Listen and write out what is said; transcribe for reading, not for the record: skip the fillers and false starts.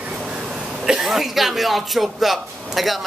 He's got me all choked up. I got my